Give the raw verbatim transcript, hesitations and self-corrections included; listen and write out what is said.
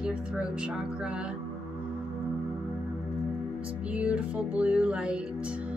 Your throat chakra. This beautiful blue light.